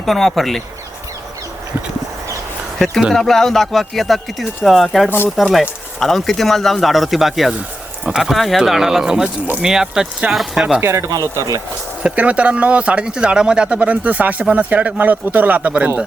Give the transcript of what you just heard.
पण वापरले. शेतकरी मित्र, आपला अजून दाखवा की आता किती कॅरेट माल उतरलाय, आता अजून किती माल जाऊन झाडावरती बाकी आहे अजून? आता ह्या झाडाला समज मी आता 4-5 बा. कॅरेट माल उतरलाय. शेतकरी मित्रांनो, 350 झाडामध्ये आतापर्यंत 650 कॅरेट माल उतरला आतापर्यंत.